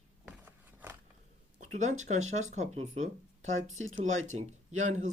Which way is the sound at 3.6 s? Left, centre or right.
Right.